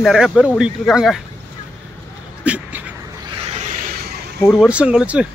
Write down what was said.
நிறைய பேர் ஓடிட்டு இருக்காங்க. ஒரு வருஷம் கழிச்சு.